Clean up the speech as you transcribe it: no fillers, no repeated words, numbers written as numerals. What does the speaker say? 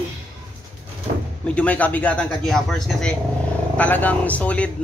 Medyo may kabigatan ka Hoppers kasi talagang solid.